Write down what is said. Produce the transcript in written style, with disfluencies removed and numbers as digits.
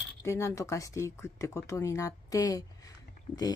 でなんとかしていくってことになって、で、